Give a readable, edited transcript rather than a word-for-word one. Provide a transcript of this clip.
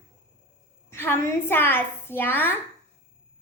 హంసాస్య.